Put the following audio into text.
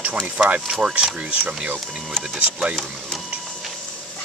25 Torx screws from the opening with the display removed.